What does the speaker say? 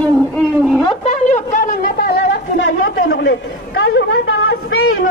ཡོད་ཏང་ཡོད་ཀ་ནང་ང་ཏང་ལ་དྭགས་སི་ནང་ཡོད་དེ་ནོག་ལེ། ཀ་ཟུག་ང་ཏང་སྤེ་ཨིན་ནོག།